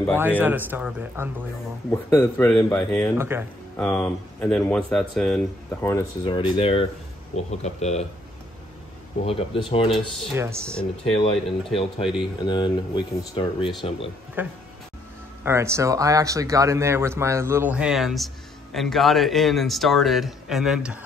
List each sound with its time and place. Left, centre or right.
0.4 s speech: centre
1.9 s speech: centre
9.2 s speech: centre
9.8 s speech: centre
11.1 s speech: centre
12.0 s speech: centre
12.4 s speech: centre
14.4 s speech: centre